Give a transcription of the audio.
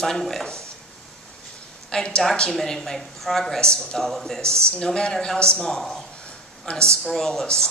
Fun with. I documented my progress with all of this, no matter how small, on a scroll of